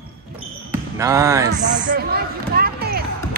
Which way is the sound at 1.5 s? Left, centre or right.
Right.